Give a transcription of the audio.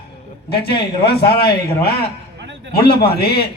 கஞ்சா வைக்கிறவன், சாராயம் வைக்கிறவன், முள்ள மாதிரி.